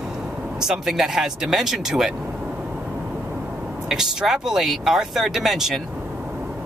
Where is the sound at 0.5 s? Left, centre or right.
Centre.